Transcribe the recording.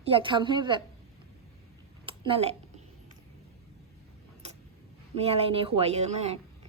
อยากทำให้แบบ นั่นแหละ มีอะไรในหัวเยอะมาก